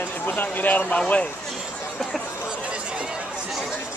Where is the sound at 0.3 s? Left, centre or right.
Left.